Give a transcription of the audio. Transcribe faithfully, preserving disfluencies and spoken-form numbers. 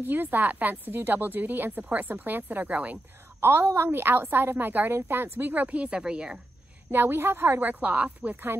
Use that fence to do double duty and support some plants that are growing. All along the outside of my garden fence, we grow peas every year. Now we have hardware cloth with kind